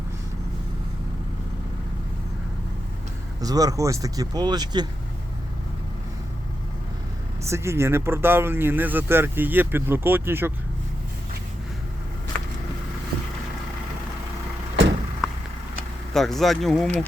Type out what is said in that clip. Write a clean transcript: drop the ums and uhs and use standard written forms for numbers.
Зверху ось такі полочки. Сидіння не продавлені, не затерті, є підлокотничок. Так, задню гуму.